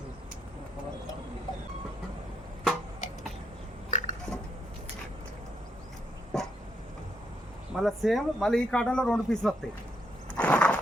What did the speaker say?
మళ్ళీ సేమ్ మళ్ళీ ఈ కాటన్లో రెండు పీసులు వస్తాయి.